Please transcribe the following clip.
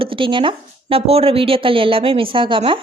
கொடுத்துட்டிங்கன்னா நான் போடுற வீடியோக்கள் எல்லாமே மிஸ் ஆகாமல்.